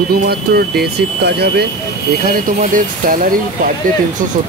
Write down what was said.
শুধুমাত্র day shift কাজ হবে। এখানে তোমাদের salary per day 370।